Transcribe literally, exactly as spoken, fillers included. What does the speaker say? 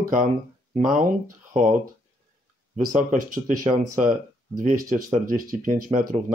Wulkan Mount Hood, wysokość trzy tysiące dwieście czterdzieści pięć metrów.